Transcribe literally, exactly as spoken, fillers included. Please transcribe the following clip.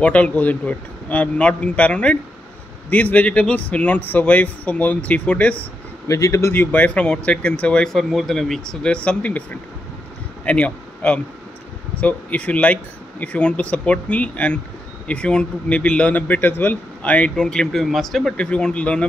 What all goes into it. I'm not being paranoid. These vegetables will not survive for more than three four days. Vegetables you buy from outside can survive for more than a week. So there's something different. Anyhow, um, so if you like, if you want to support me and if you want to maybe learn a bit as well, I don't claim to be a master, but if you want to learn a